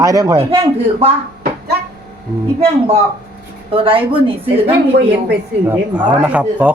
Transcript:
ายเด้อข่อย อีเพ่งถือบ่จัก อีเพ่งบอกตัวใดบุนี่ซื้อ เพ่งบ่เห็นไปซื้อ ครับ เด้ เอานะครับขอ